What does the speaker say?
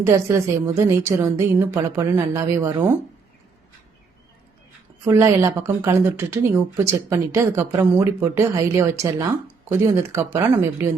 இந்த அரிசியில் செய்யும்போது நெய்ச்சோறு வந்து இன்னும் பொல பொல நல்லாவே வரும். ஃபுல்லாக எல்லா பக்கமும் கலந்து விட்டுட்டு நீங்கள் உப்பு செக் பண்ணிவிட்டு அதுக்கப்புறம் மூடி போட்டு ஹைலேயே வச்சிடலாம். கொதி வந்ததுக்கப்புறம் நம்ம எப்படி வந்து